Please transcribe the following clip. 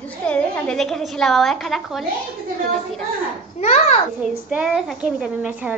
Ustedes, antes de que se eche la baba de caracol. Ven, que se me va a secar. No. Dice ustedes, aquí a mí también me ha echado.